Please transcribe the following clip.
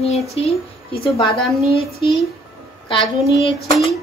নিয়েছি, কিছু বাদাম নিয়েছি, কাজু নিয়েছি।